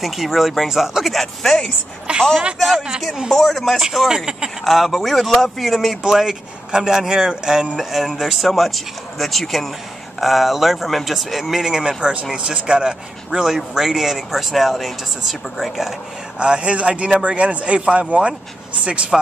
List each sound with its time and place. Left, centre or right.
0.0 s speech: centre
2.1 s a man's voice: right
3.3 s speech: centre
4.1 s speech: centre
4.6 s speech: centre
12.0 s speech: right; by 15.9 s centre
16.3 s a man's voice: right